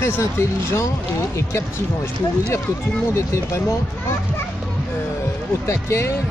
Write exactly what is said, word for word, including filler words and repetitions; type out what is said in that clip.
Très intelligent et, et captivant. Et je peux vous dire que tout le monde était vraiment euh, au taquet.